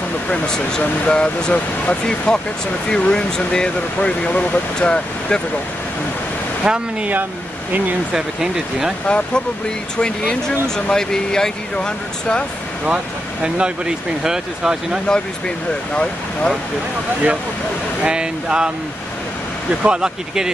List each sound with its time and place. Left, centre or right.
0.3 s speech: centre
4.3 s speech: left
4.7 s speech: centre
6.6 s speech: centre
8.1 s speech: centre
9.0 s speech: centre
12.8 s speech: right
15.0 s speech: centre
18.0 s speech: centre
19.8 s speech: centre